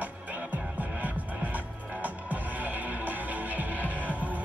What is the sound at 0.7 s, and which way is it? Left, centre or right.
Music, right.